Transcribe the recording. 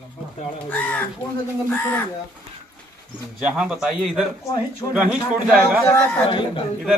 कौन से जंगल में छोड़ेंगे आप? जहाँ बताइए, इधर कहीं छूट जाएगा इधर।